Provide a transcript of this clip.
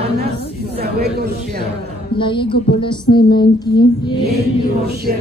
Nas i całego świata. Dla Jego bolesnej męki. Miej miłosierdzie.